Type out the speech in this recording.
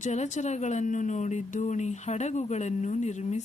ಜಲಚರಗಳನ್ನು ನೋಡಿ ದೋಣಿ ಹಡಗುಗಳನ್ನು ನಿರ್ಮಿಸಿದರು.